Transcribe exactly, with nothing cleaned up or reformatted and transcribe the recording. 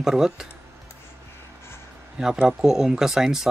पर्वत, यहाँ पर आपको ओम का साइन।